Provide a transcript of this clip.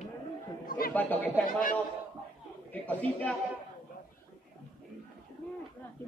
El pato que está en manos de Cosita.